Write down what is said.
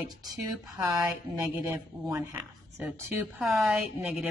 2 pi negative 1/2. So 2 pi negative